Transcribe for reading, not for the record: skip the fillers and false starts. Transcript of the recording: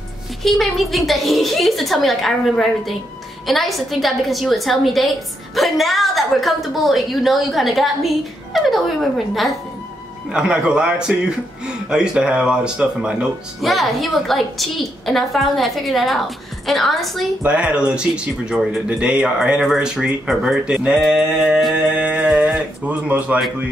He made me think that he used to tell me, like, I remember everything. And I used to think that because you would tell me dates. But now that we're comfortable and you know you kind of got me, I don't remember nothing. I'm not gonna lie to you. I used to have all the stuff in my notes. Yeah, he would like cheat, and I figured that out. And honestly, like I had a little cheat sheet for Jory. The day, our anniversary, her birthday. Next, who's most likely